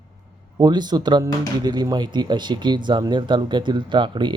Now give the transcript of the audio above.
Police सूत्रांनी दिलेली माहिती अशी की जामनेर तालुक्यातील टाकळी.